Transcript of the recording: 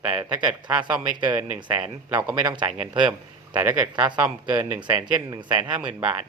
แต่ถ้าเกิดค่าซ่อมไม่เกิน 100,000เราก็ไม่ต้องจ่ายเงินเพิ่ม แต่ถ้าเกิดค่าซ่อมเกิน 100,000เช่น 150,000 บาท